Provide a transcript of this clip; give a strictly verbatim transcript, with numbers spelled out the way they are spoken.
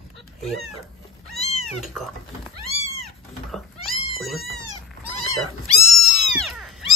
いいよ。元気か。ほら、これ。元気だ。よしよし。